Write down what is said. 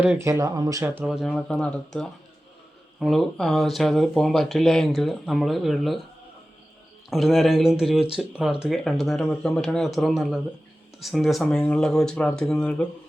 ഇരിക്കുകയല്ല, നമ്മൾ ക്ഷേത്രഭജനകളൊക്കെ നടത്തുക. നമ്മൾ ക്ഷേത്രത്തിൽ പോകാൻ പറ്റില്ല എങ്കിൽ നമ്മൾ വീട്ടിൽ ഒരു നേരമെങ്കിലും തിരിവെച്ച് പ്രാർത്ഥിക്കുക. രണ്ട് നേരം വെക്കാൻ പറ്റുകയാണെങ്കിൽ അത്രയും നല്ലത്. സന്ധ്യാസമയങ്ങളിലൊക്കെ വെച്ച് പ്രാർത്ഥിക്കുന്നതായിട്ട്.